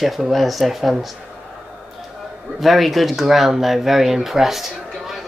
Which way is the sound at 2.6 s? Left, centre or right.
Centre.